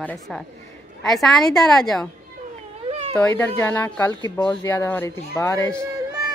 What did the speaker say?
हमारे साथ। एहसान इधर आ जाओ। तो इधर जो है ना कल की बहुत ज़्यादा हो रही थी बारिश।